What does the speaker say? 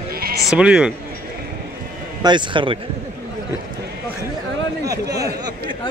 الصبليون الله يسخرك.